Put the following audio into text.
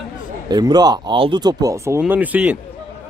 Emrah aldı topu. Solundan Hüseyin.